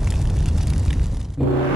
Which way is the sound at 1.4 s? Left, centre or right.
Centre.